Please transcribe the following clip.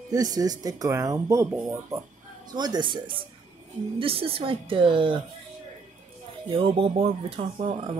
This is the ground Bulborb. So what this is? This is like the yellow Bulborb we talked about.